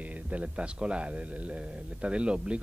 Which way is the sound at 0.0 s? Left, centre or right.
Right.